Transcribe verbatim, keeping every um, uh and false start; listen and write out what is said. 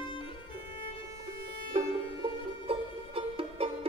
(no speech)